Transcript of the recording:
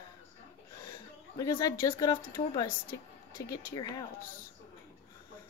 Because I just got off the tour bus to get to your house.